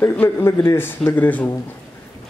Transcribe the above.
Look at this. Look at this.